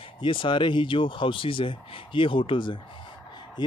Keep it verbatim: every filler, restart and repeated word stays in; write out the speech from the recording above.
ये सारे ही जो हाउसेज हैं ये होटल्स हैं। ये।